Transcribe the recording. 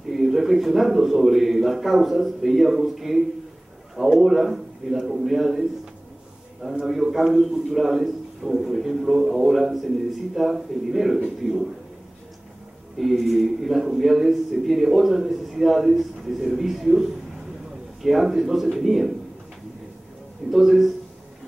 Reflexionando sobre las causas, veíamos que ahora en las comunidades han habido cambios culturales, como por ejemplo ahora se necesita el dinero efectivo. En las comunidades se tiene otras necesidades de servicios que antes no se tenían. Entonces,